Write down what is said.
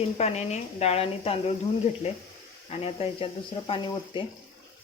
3 पाण्याने डाळ आणि तांदूळ धुवून घेतले आणि आता ह्याच्यात दुसरं पाणी ओतते.